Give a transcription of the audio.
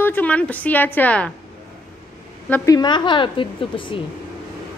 Cuman besi aja. Lebih mahal pintu besi.